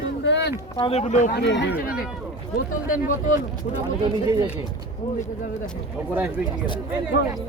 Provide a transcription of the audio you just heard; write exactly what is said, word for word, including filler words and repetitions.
পানি বলে উপরে। বোতল দেন, বোতল। কোন দিকে যাবে দেখেন। উপরে আসবে কি?